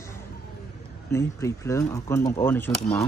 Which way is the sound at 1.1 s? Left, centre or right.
Centre.